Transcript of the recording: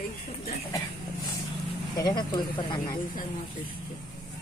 সেটা তুলসী পাতা নাই। বৈশাখ মাস এসছে।